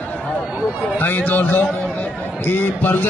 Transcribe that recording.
۽ دوستو هي پردي.